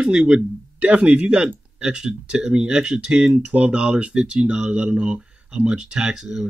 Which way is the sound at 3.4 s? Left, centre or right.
Right.